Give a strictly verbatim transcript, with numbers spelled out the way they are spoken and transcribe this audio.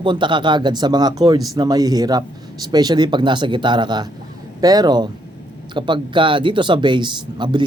Punta ka kagad sa mga chords na mahihirap, especially pag nasa gitara ka. Pero kapag ka dito sa bass, mabilis.